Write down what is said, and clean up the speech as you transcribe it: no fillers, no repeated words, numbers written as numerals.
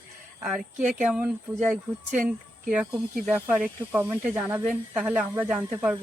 আর কে কেমন পূজায় ঘুরছেন, কীরকম কি ব্যাপার একটু কমেন্টে জানাবেন, তাহলে আমরা জানতে পারবো।